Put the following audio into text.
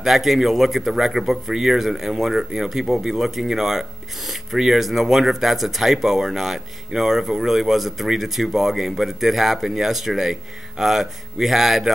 That game, you'll look at the record book for years and wonder, people will be looking, for years, and they'll wonder if that's a typo or not, or if it really was a 3-2 ball game. But it did happen yesterday. We had